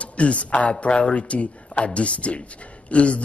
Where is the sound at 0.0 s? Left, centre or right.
Left.